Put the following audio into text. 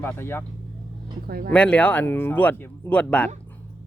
บาดทะยัก ค่อยว่า แม่นแล้วอันลวดบาด